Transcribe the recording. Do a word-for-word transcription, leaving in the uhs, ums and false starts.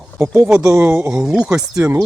По поводу глухості, ну.